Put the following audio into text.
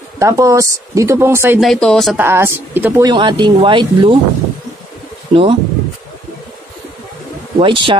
Tapos, dito pong side na ito sa taas, ito po yung ating white blue, no? White siya.